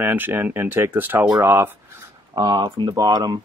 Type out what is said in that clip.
Wrench and take this tower off from the bottom.